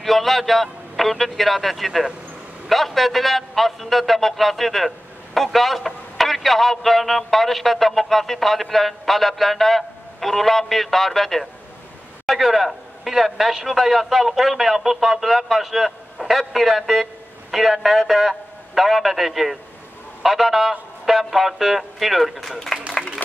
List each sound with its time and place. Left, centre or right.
0.0 s a man's voice: centre